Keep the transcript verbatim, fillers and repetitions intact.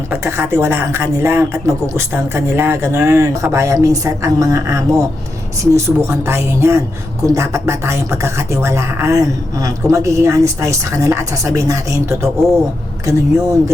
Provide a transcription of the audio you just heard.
Pagkakatiwalaan ka nila at magugustuhan ka nila, ganun. Kabayan, minsan ang mga amo, sinusubukan tayo niyan kung dapat ba tayong pagkakatiwalaan. Mm, kung magiging honest tayo sa kanila at sasabihin natin yung totoo. Ganun yun.